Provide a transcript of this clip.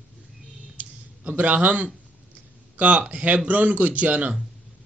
Abraham का Hebron को जाना।